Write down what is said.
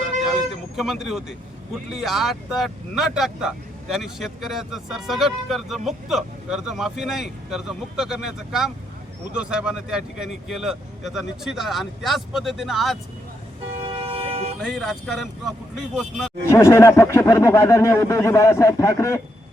ज्यावेळेस ते मुख्यमंत्री होते, कुठली आट तट न टाकता त्यांनी शेतकऱ्याचं सरसगट कर्ज मुक्त, कर्ज माफी नाही, कर्ज मुक्त करण्याचं काम उद्धव साहेबांना त्या ठिकाणी केलं. त्याचा निश्चित आणि त्याच पद्धतीनं आज कुठलंही राजकारण किंवा कुठलीही गोष्ट न शिवसेना पक्ष प्रमुख आदरणीय उद्धवजी बाळासाहेब ठाकरे.